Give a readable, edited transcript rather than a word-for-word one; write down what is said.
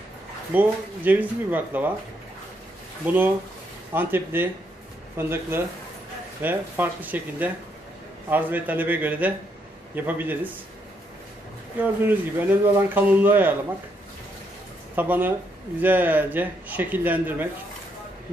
Bu cevizli bir baklava. Bunu Antepli, fındıklı ve farklı şekilde arz ve talebe göre de yapabiliriz. Gördüğünüz gibi önemli olan kalınlığı ayarlamak. Tabanı güzelce şekillendirmek.